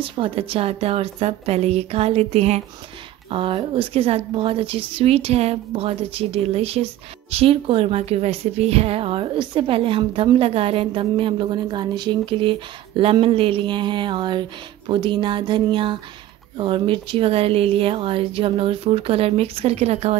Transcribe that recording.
बहुत अच्छा आता है और सब पहले ये खा लेते हैं। और उसके साथ बहुत अच्छी स्वीट है, बहुत अच्छी डिलीशियस शीर कोरमा की रेसिपी है। और उससे पहले हम दम लगा रहे हैं। दम में हम लोगों ने गार्निशिंग के लिए लेमन ले लिए हैं और पुदीना, धनिया और मिर्ची वगैरह ले लिया है। और जो हम लोगों ने food colour mix करके रखा हुआ।